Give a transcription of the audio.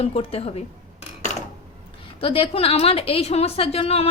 করতে হবে। তো দেখুন, আমার এই সমস্যার জন্য আমার